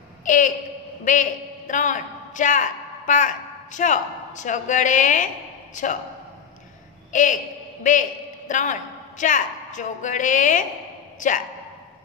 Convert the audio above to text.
1, 2, 3, 4, 5, 6, છગડે 6. 1, 2, 3, 4, ચોગડે 4.